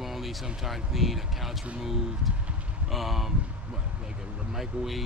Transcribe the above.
Only sometimes need accounts removed, like a microwave.